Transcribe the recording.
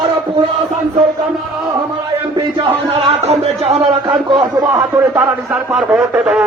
पूरा आसनसोल का नारा हमारा एमपी जहानारा, कॉमरेड जहानारा खान को सुबह हाथों तारा निशान पर वोट दो।